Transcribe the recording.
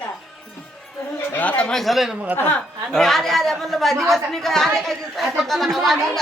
आता माहित झालंय ना मग आता. अरे अरे, म्हणलं बाय दिवस नाही काय, अरे काय.